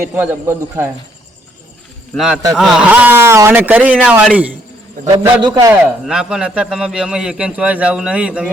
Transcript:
પેટમાં જબ્બર દુખાય. ના, અત્યારે હા, અને કરી ના વાળી. જબ્બર દુખાય. ના, પણ અત્યારે તમે બે માં એકેન ચોય જવું નહીં તમે.